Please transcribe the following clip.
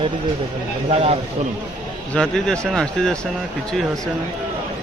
যেতে দিচ্ছে না, আসতে দিচ্ছে না, কিছুই হচ্ছে না।